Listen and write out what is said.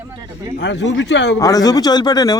ఆడ చూపించు. ఆడ చూపించి వదిలిపెట్టాను.